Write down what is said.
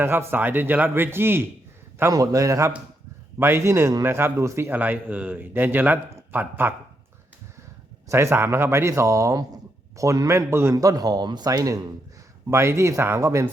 นะครับ สาย Dangerous Veggie ทั้งหมดเลยนะครับ ใบที่หนึ่งนะครับ ดูซิอะไรเอ่ย Dangerous ผัดผัก ไซส์3นะครับ ใบที่สองพลแม่นปืนต้นหอมไซส์1ใบที่สามก็เป็น